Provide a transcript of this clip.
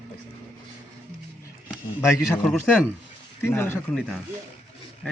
ভাই কি স্বাক্ষর করছেন? তিনজনের স্বাক্ষর নিতে।